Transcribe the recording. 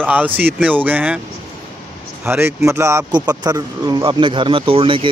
आलसी इतने हो गए हैं, हर एक मतलब आपको पत्थर अपने घर में तोड़ने के।